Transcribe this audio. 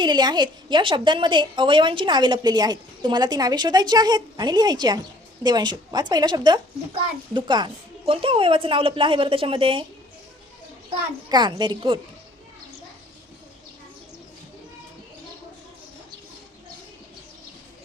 लिहिलेले आहेत. या शब्दांमध्ये अवयवांची नावे लपलेली आहेत. तुम्हाला ती नावे शोधायची आहेत आणि लिहायची आहेत. देवांशू, वाच पहिला शब्द. दुकान. दुकान. कोणत्या अवयवाचं नाव लपलं आहे बरं त्याच्यामध्ये? कान. कान. Very good.